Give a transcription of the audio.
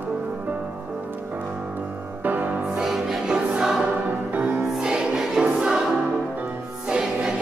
Sing a new song, sing a new song, sing a